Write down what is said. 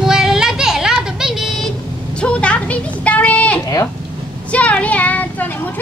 Mus lawv tej lawv tus pij li, tshu tas tus pij twb tsis tau li. Xyov li, txog niam mus.